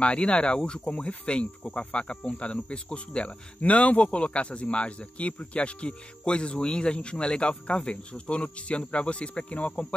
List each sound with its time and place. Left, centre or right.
0.0 s cricket: left